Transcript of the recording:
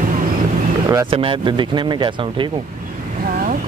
वैसे मैं दिखने में कैसा हूँ, ठीक हूँ? हाँ।